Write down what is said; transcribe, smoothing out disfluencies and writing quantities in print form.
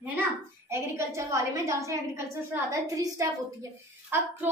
है ना, एग्रीकल्चर वाले में जहाँ से एग्रीकल्चर से आता है 3 स्टेप होती है। अब।